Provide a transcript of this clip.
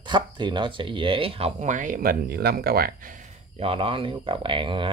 Thấp thì nó sẽ dễ hỏng máy mình dữ lắm các bạn. Do đó nếu các bạn